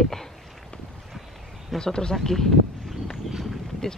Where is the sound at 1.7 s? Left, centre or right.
Left.